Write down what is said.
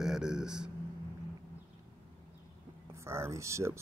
That is fiery ships.